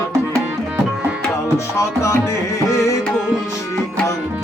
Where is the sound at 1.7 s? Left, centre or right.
Left.